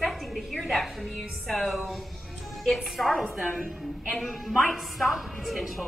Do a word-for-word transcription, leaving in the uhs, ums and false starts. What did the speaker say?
Expecting to hear that from you, so it startles them and might stop a potential.